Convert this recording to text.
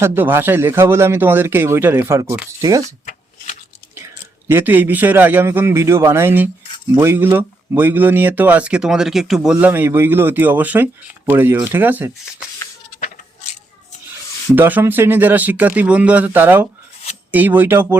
সাধ্য ভাষায় লেখা বলে আমি তোমাদেরকে এই বইটা রেফার করছি, ঠিক আছে? যেহেতু এই বিষয়ের আগে আমি কোনো ভিডিও বানাইনি, বইগুলো নিয়ে তো আজকে তোমাদেরকে একটু বললাম, এই বইগুলো অতি অবশ্যই পড়ে যেও, ঠিক আছে? দশম শ্রেণীর যারা শিক্ষার্থী বন্ধু আছে তারাও এই বইটাও।